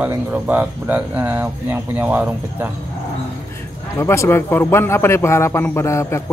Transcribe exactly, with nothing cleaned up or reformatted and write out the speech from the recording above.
Paling gerobak eh, yang punya warung pecah. Bapak sebagai korban, apa nih harapan pada pihak?